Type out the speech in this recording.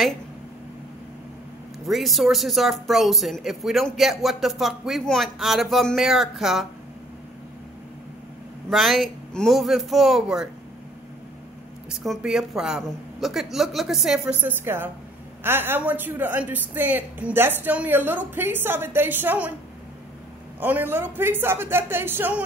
Resources are frozen. If we don't get what the fuck we want out of America, right? Moving forward, it's going to be a problem. Look at San Francisco. I want you to understand that's only a little piece of it they showing. Only a little piece of it that they showing.